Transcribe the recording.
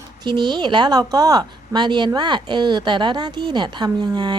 ทีนี้แล้วเราก็มาเรียนว่าแต่ละหน้าที่เนี่ยทำยังไง